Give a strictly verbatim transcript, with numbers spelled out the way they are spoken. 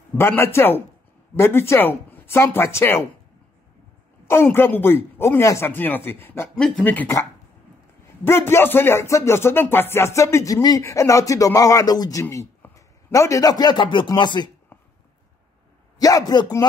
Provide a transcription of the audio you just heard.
Bana kyɛw, Badu kyɛw, Sampa kyɛw. Ɔhun kura mu bɔ yi, ɔmu nyɛ Asante yɛn ase na mintumi keka. Bere bi asɔre a sɛbi asɔre na nkwasi asɛm ne gyimi ɛna ɔte dɔm ahɔ a na wo gyimi. Na wode da ko yɛ ka brɛ Kumase. Yɛ brɛ Kumase.